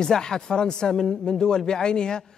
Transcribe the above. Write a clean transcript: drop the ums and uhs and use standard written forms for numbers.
إزاحة فرنسا من دول بعينها.